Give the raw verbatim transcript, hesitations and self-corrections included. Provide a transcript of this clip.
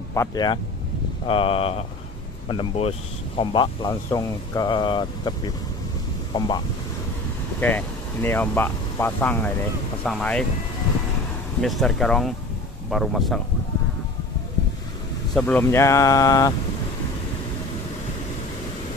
Cepat ya, uh, menembus ombak langsung ke tepi ombak. Oke, ini ombak pasang, ini pasang naik. Mister Kerong baru masuk. Sebelumnya.